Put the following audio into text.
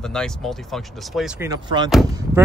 The nice multifunction display screen up front. Very